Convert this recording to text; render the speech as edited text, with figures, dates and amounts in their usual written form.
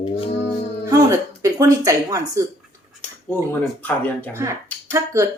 เฮาน่ะเป็นคนที่ใจร้อนซึก โอ้มันพลาดอย่างจัง พลาดถ้าเกิด